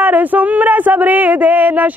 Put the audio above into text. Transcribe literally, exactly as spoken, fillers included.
څومره صبرېدی.